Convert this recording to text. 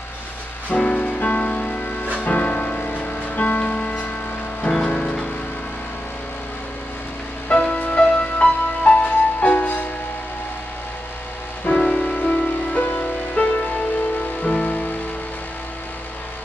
(no speech)